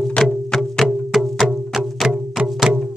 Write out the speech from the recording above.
(no speech)